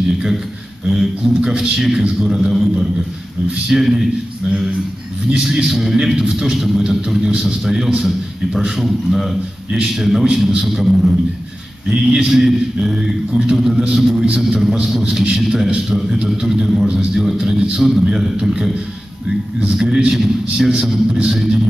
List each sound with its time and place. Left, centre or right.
0.1 s a man's voice: centre
5.4 s a man's voice: centre
6.5 s a man's voice: centre
19.7 s a man's voice: centre